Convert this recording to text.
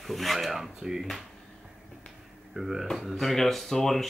Put my 2 reverses. Then we got a Sword and